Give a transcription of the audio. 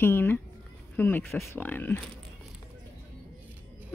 Who makes this one?